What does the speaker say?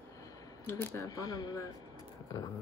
Look at that bottom of that.